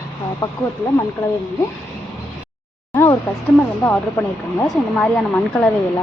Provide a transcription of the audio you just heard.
பக்குவத்தில் மண்கலவை வந்து ஒரு கஸ்டமர் வந்து ஆர்டர் பண்ணியிருக்காங்க. ஸோ இந்த மாதிரியான மண்கலவை எல்லாம்.